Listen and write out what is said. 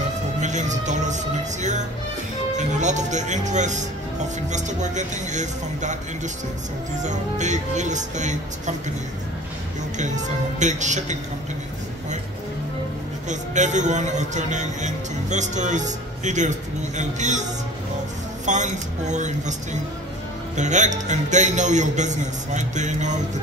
For millions of dollars for next year. And a lot of the interest of investors we're getting is from that industry. So these are big real estate companies, in your case, and big shipping companies, right? Because everyone are turning into investors, either through LPs or funds or investing direct, and they know your business, right? They know the